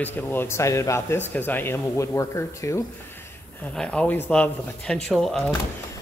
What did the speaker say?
Get a little excited about this because I am a woodworker too, and I always love the potential of